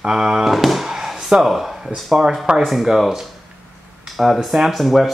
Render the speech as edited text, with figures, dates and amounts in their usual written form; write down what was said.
So as far as pricing goes, the Samsung website.